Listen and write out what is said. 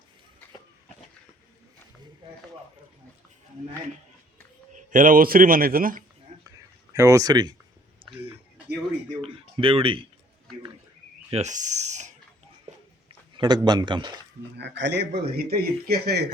नाही. ह्याला ओसरी म्हणायचं ना? हे ओसरी. देवडी, देवडी. देवडी. देवडी. येस, कडक बांधकाम. खाली बघ, इथं इतकेच आहे.